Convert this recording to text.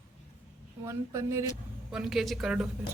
ಒಂದು ಪನ್ನೀರಿಗೆ 1 kg curd.